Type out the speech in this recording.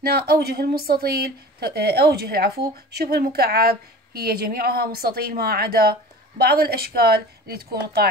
هنا أوجه المستطيل، أوجه العفو شبه المكعب هي جميعها مستطيل ما عدا بعض الأشكال اللي تكون قاعدة.